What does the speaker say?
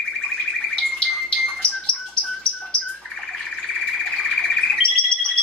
(no speech)